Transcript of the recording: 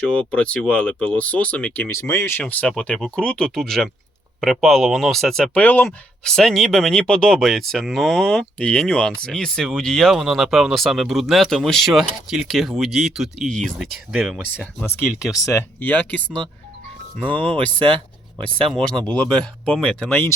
Що працювали пилососом, якимось миючим, все по типу круто. Тут же припало воно все це пилом, все ніби мені подобається, но є нюанси. Місце водія, воно, напевно, саме брудне, тому що тільки водій тут і їздить. Дивимося, наскільки все якісно. Ну, ось це можна було би помити. На